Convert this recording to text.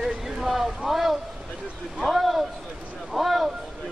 Miles, Miles, Miles, Miles.